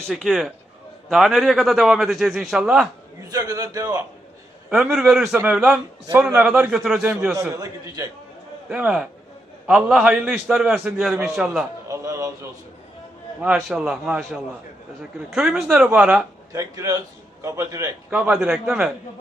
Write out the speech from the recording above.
2. Daha nereye kadar devam edeceğiz inşallah? 100'e kadar devam. Ömür verirse Mevlam sonuna kadar götüreceğim diyorsun. Sonuna kadar gidecek. Değil mi? Allah hayırlı işler versin diyelim inşallah. Allah razı olsun. Maşallah maşallah. Teşekkür ederim. Köyümüz nere bu ara? Tek biraz, kapa direk. Kafa direkt değil mi?